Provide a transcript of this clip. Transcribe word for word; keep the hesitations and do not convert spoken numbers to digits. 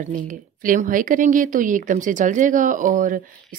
लेंगे। Flame high करेंगे तो ये एकदम से जल जाएगा और।